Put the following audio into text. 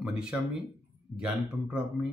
मनीषा में, ज्ञान परंपरा में।